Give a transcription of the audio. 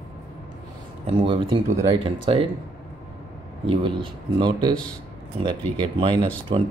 And move everything to the right hand side. You will notice that we get minus 20.